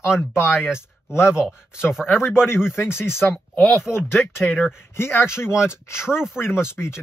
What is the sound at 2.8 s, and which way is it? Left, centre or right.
Speech, left.